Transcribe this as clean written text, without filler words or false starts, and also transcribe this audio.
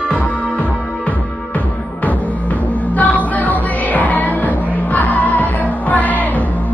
Don't till the end, my friend.